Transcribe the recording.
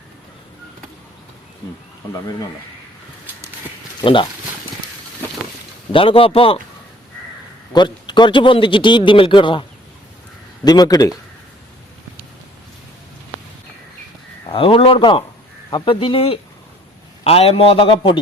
കണ്ടാ വരുന്നുണ്ടോ? കണ്ടാ, ഇതാണ് കുഴപ്പം. കുറച്ച് പൊന്തിച്ചിട്ട് ഇതിമേൽക്ക് ഇടറാ, ഇതിമേക്കിട്. അത് ഫുള്ള് കൊടുക്കണം. അപ്പൊ ഇതില് അയമോദക പൊടി.